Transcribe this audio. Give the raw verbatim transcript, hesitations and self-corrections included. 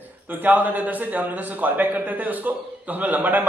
तो क्या होता था इधर से जब हम इधर से कॉल बैक करते थे उसको, तो हम लोग लंबा टाइम।